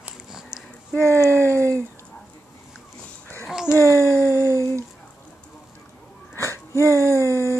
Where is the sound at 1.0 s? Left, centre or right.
Left.